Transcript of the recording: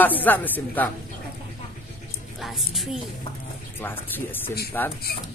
Class ijat na sim tam? Class 3. Class 3 asim tan.